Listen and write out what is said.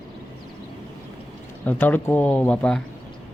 તડકો બાપા.